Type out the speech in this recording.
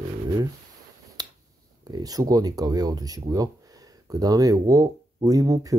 숙어니까 외워두시고요. 그 다음에 요거 의무표.